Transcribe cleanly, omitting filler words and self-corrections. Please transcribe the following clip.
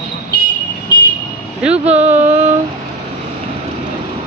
ধ্রুব।